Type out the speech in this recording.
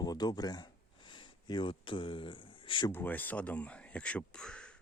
Було добре. І от що буває з садом, якщо б.